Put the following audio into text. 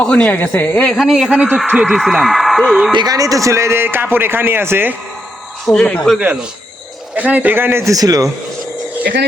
কখন নিয়ে গেছে? এখানেই তো থুয়ে দিয়েছিলাম। এখানেই তো ছিল, এই যে কাপড় এখানেই আছে। কই গেল? এখানে। এখানেই তো ছিল। এখানে।